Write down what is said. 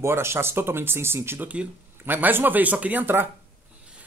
Embora achasse totalmente sem sentido aquilo. Mas, mais uma vez, só queria entrar.